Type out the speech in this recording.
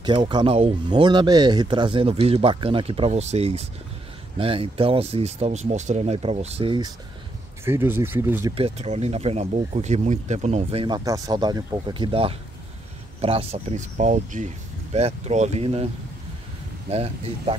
Que é o canal Humor na BR, trazendo vídeo bacana aqui para vocês, né? Então, assim, estamos mostrando aí para vocês filhos e filhos de Petrolina, Pernambuco, que muito tempo não vem matar a saudade um pouco aqui da praça principal de Petrolina, né? E tá